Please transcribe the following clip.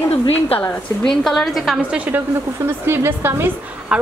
কিন্তু green colour আছে, green কালারের যে কামিজটা সেটাও কিন্তু খুব সুন্দর স্লিভলেস কামিজ। আর